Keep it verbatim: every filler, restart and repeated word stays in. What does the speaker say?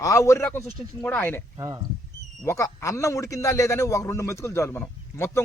ఆ వరి రకం సృష్టించింది కూడా ఆయనే. ఆ. ఒక అన్నం ఉడికిందా లేదని ఒక రెండు మెతుకులు చాలు మనం మొత్తం.